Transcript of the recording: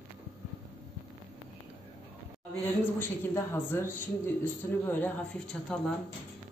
Kurabiyelerimiz bu şekilde hazır. Şimdi üstünü böyle hafif çatalla.